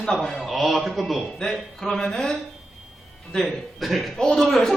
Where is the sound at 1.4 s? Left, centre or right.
Centre.